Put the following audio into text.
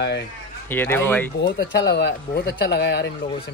ये देखो भाई, बहुत अच्छा लगा, बहुत अच्छा लगा यार इन लोगों से।